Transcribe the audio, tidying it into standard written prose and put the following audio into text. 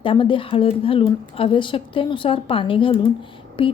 त्यामध्ये हळद घालून आवश्यकतेनुसार पाणी घालून पीठ.